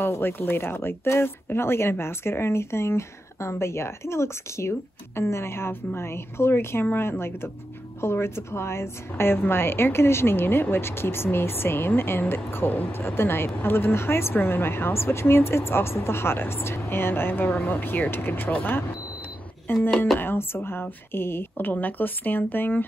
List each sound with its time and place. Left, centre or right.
0.0 s speech: left